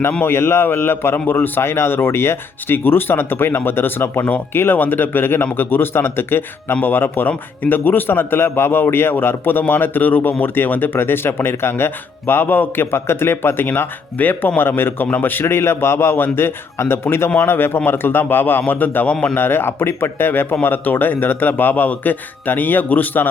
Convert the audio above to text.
நம்ம எல்லா வெல்ல பரம்பொருள் சாய்நாதருடைய ஸ்ரீ குருஸ்தானத்தை போய் நம்ம தரிசனம் பண்ணுவோம். கீழே வந்துட்ட பிறகு நமக்கு குருஸ்தானத்துக்கு நம்ம வரப்போகிறோம். இந்த குருஸ்தானத்தில் பாபாவுடைய ஒரு அற்புதமான திருரூப மூர்த்தியை வந்து பிரதிஷ்டை பண்ணியிருக்காங்க. பாபாவுக்கு பக்கத்திலே பார்த்தீங்கன்னா வேப்ப மரம் இருக்கும். நம்ம ஷிரடியில் பாபா வந்து அந்த புனிதமான வேப்ப மரத்தில் தான் பாபா அமர்ந்து தவம் பண்ணார். அப்படிப்பட்ட வேப்ப மரத்தோட இந்த இடத்துல பாபாவுக்கு தனியாக குருஸ்தானம்.